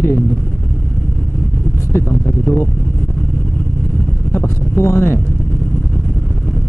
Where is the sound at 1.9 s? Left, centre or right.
Left.